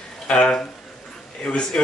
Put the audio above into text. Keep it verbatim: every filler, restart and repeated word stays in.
Um, it was it.